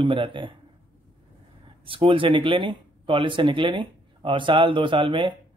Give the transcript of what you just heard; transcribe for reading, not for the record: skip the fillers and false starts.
में रहते हैं, स्कूल से निकले नहीं, कॉलेज से निकले नहीं, और साल दो साल में।